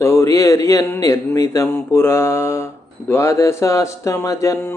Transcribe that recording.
శౌర్యర్యన్నిర్మితం పురా. ద్వాదశాష్టమ.